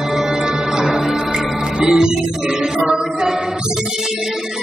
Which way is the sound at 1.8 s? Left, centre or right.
Right.